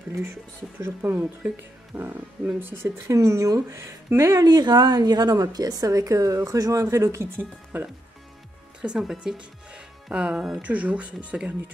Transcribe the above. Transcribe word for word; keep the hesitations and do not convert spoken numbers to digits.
Peluche, c'est toujours pas mon truc, euh, même si c'est très mignon. Mais elle ira, elle ira dans ma pièce avec euh, rejoindre Hello Kitty. Voilà, très sympathique. Euh, toujours, ça, ça garnit.